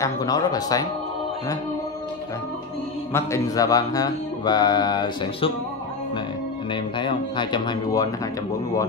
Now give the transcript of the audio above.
Âm của nó rất là sáng ha. Đây. Made in Japan ha, và sản xuất này anh em thấy không, 220V, 240V.